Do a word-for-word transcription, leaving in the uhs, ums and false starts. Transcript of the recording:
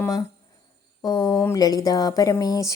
നമ. ഓം ലളിതാ പരമേശ്വ.